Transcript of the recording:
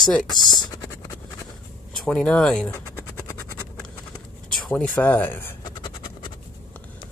6, 29, 25.